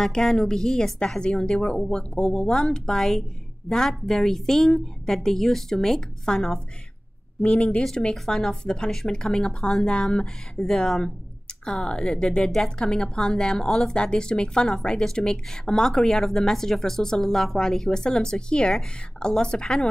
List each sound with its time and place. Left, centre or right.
0.0 s a woman's voice: centre